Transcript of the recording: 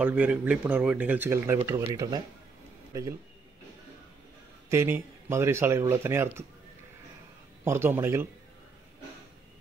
பல்வேறு விழிப்புணர்வு நிகழ்ச்சிகள் நடைபெற்று வருகின்றன. தேனி மதுரை சாலையில் உள்ள தனியார் மருத்துவமனையில்.